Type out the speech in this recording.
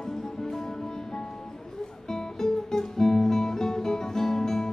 (no speech)